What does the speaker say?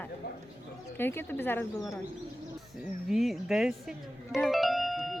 Скільки тобі зараз було років? 10. Да.